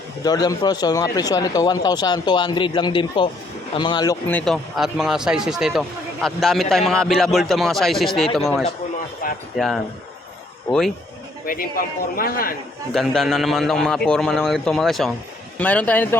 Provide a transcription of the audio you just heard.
Jordan Pro, so mga presyo nito 1,200 lang din po ang mga look nito at mga sizes nito. At dami tayong mga available to mga sizes dito, mga guys. Po mga sapatos. Yan. Uy, Pwedeng pang pormahan. ganda na naman ng mga forma ng ito, mga guys, oh. Mayroon tayo nito.